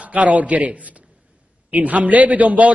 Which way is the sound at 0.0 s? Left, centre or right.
Right.